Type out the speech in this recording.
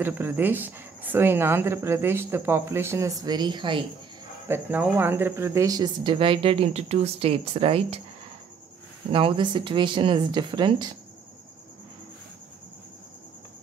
Andhra Pradesh. So in Andhra Pradesh the population is very high, but now Andhra Pradesh is divided into two states, right? Now the situation is different.